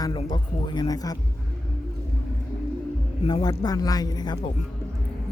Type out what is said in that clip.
หลวงพ่อคูณกันนะครับณวัดบ้านไร่นะครับผม